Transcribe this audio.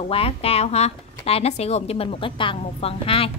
Quá cao ha. Đây nó sẽ gồm cho mình một cái cần 1/2.